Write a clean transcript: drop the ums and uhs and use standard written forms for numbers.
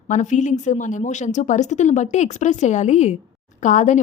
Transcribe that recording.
మన ఫీలింగ్స్, మన ఎమోషన్స్ పరిస్థితులను బట్టి ఎక్స్ప్రెస్ చేయాలి. కాదని.